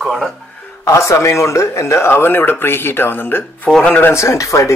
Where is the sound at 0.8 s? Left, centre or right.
Left.